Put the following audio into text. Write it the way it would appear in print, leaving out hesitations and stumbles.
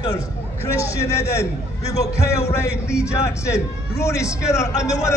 Christian Iddon, we've got Kyle Ryde, Lee Jackson, Ronnie Skinner, and the one.